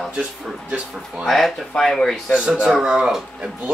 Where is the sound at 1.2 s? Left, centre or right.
Centre.